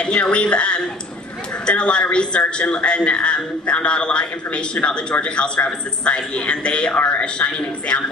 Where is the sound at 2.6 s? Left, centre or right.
Left.